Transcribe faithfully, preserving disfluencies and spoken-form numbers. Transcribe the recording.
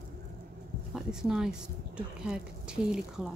Like this nice duck egg tealy colour.